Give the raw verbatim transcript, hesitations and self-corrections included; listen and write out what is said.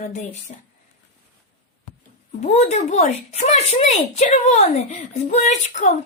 Родився. Буде борщ смачний, червоний, з бурячком.